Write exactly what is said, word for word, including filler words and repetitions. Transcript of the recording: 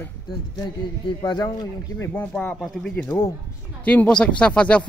Tem, tem que, que fazer um, um time bom pra, pra subir de novo. Time bom só que precisa fazer.